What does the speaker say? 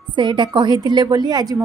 ସେଇଟା କହିଥିଲେ ବୋଲି ଆଜି ମୋ।